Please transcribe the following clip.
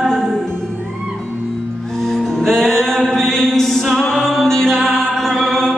And there have been some that I broke.